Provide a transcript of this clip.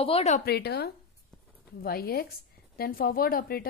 Forward operator yx, then forward operator.